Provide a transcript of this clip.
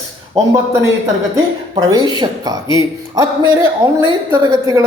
9ನೇ ತರಗತಿ ಪ್ರವೇಶಕ್ಕಾಗಿ. ಆದ್ಮೇಲೆ ಆನ್ಲೈನ್ ತರಗತಿಗಳ.